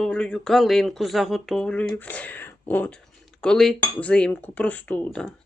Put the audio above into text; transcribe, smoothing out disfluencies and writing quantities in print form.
Калинку заготовлюю. От. Коли взимку простуда.